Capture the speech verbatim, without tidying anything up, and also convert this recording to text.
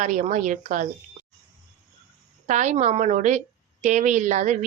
காரியமாக இருக்காது. தாய் மாமனோடு தேவையில்லாத.